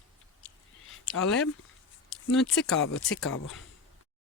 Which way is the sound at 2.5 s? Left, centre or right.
Left.